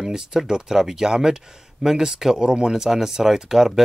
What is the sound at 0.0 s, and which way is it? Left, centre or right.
Speech, centre.